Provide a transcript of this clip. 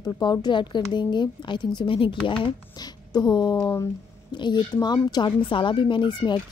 Powder add कर देंगे, I think so मैंने किया है। तो ये तमाम चाट मसाला भी मैंने इसमें ऐड।